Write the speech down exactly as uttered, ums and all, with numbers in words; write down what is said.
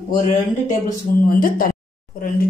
ஒரு ரெண்டு table spoon வந்து தண்ணி, ஒரு ரெண்டு.